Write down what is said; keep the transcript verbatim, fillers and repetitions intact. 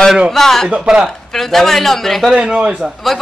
De nuevo. Va. Entonces, pará. Preguntá por el nombre. Preguntale de nuevo esa. Voy.